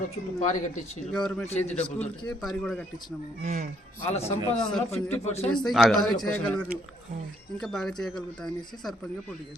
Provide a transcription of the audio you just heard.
చుట్టూ పారి కట్టించి గవర్నమెంట్ స్కూల్కి పారి కూడా కట్టించినాము. వాళ్ళ సంపాదనలో 50% చేస్తే ఇంకా బాగా చేయగలుగుతాను, ఇంకా బాగా చేయగలుగుతా అనేసి సర్పంచ్గా పోటీ చేస్తాను.